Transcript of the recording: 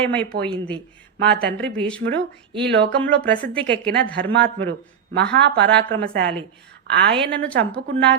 మాయమైపోయింది. మా తండ్రి భీష్ముడు ఈ లోకంలో ప్రసిద్ధికెక్కిన ధర్మాత్ముడు, మహాపరాక్రమశాలి. ఆయనను చంపుకున్నాక.